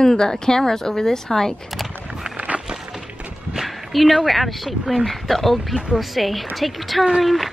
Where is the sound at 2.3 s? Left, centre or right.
Right.